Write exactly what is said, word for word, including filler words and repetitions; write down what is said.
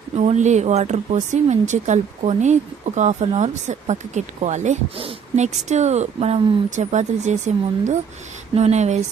Only water పోసి మంచిగా కలుపుకొని ఒక half an hour పక్కకి పెట్టుకోవాలి. నెక్స్ట్ మనం చపాతీలు చేసే ముందు నూనె వేసి.